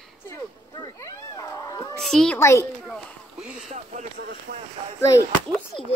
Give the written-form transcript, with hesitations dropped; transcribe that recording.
2, 3. See, like, you see.